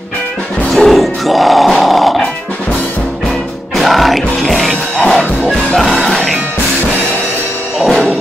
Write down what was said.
Kuka! Kaikkein arvokkain.